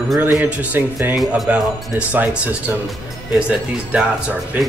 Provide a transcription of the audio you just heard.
The really interesting thing about this sight system is that these dots are big.